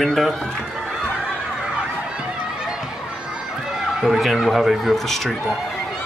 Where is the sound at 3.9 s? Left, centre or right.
Centre.